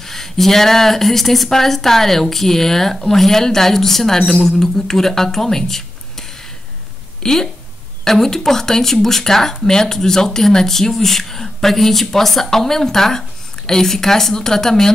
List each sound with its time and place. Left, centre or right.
0.0 s speech: centre
4.2 s a woman's voice: centre
4.5 s speech: centre
7.2 s speech: centre